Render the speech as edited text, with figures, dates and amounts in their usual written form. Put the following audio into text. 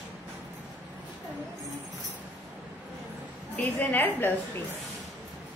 Designer blouse piece.